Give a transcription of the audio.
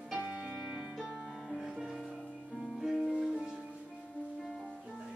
(no speech)